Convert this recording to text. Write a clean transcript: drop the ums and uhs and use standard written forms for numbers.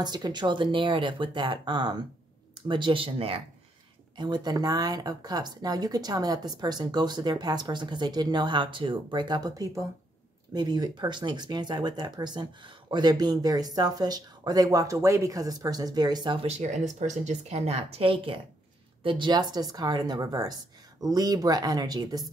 Wants to control the narrative with that Magician there. And with the Nine of Cups. Now, you could tell me that this person ghosted their past person because they didn't know how to break up with people. Maybe you personally experienced that with that person, or they're being very selfish, or they walked away because this person is very selfish here and this person just cannot take it. The Justice card in the reverse. Libra energy. This